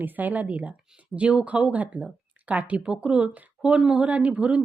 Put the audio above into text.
नेसायला दिला. जेऊ खाऊ घातलं. काठी पोखरून होन मोहरांनी भरून.